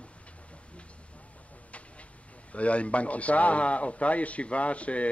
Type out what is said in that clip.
זה היה עם בנק ישראל. אותה ישיבה.